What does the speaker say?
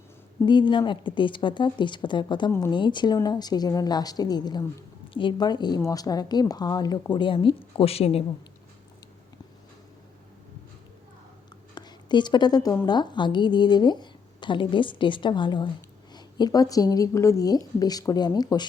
দিয়ে দিলাম একটা তেজপাতা। তেজপাতার কথা মনেই ছিল না, সেই জন্য লাস্টে দিয়ে দিলাম। এরপর এই মশলাটাকে ভালো করে আমি কষিয়ে নেব। তেজপাতাটা তোমরা আগেই দিয়ে দেবে, তাহলে বেশ টেস্টটা ভালো হয়। এরপর চিংড়িগুলো দিয়ে বেশ করে আমি কষিয়ে।